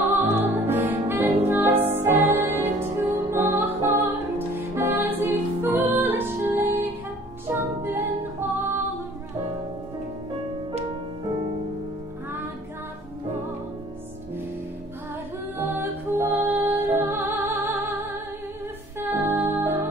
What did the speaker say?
And I said to my heart as it foolishly kept jumping all around, I got lost, but look what I found.